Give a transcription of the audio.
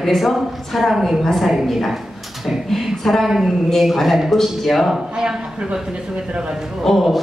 그래서 사랑의 화살입니다. 사랑에 관한 꽃이죠. 하얀 밥풀 같은 게 속에 들어가지고.